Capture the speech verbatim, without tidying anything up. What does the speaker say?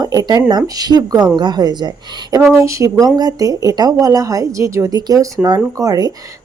এটার নাম শিবগঙ্গা হয়ে যায়। এবং এই শিবগঙ্গাতে এটাও বলা হয় যে যদি কেউ স্নান করে।